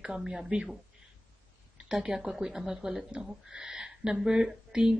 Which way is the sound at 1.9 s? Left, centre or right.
Right.